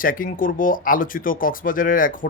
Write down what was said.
Checking করব আলোচিত কক্সবাজারের এক।